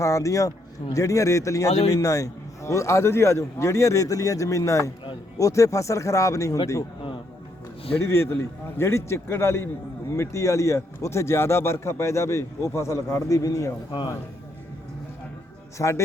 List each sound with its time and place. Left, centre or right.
0.0 s a man's voice: left
8.0 s a man's voice: left
15.8 s a man's voice: left